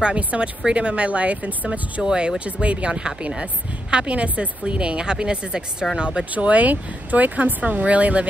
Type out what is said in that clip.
Brought me so much freedom in my life and so much joy, which is way beyond happiness. Happiness is fleeting, happiness is external, but joy comes from really living.